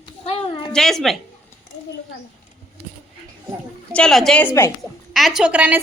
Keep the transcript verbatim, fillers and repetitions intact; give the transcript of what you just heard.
જયેશભાઈ, ચલો જયેશભાઈ, આ છોકરાને.